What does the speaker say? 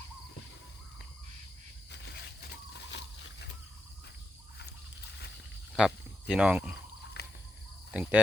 ครับพี่น้อง ตั้งแต่